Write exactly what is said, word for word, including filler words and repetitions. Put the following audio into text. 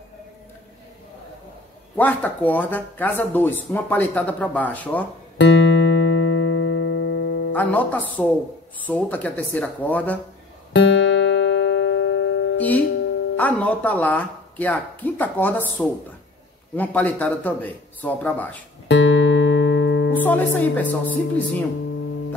Quarta corda, casa dois, uma palhetada para baixo, ó. A nota Sol solta, que é a terceira corda. E a nota Lá, que é a quinta corda solta. Uma palhetada também, só para baixo. O solo é isso aí, pessoal, simplesinho.